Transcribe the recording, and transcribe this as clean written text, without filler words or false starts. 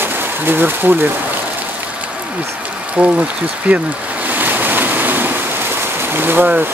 В Ливерпуле полностью из пены. Наливают.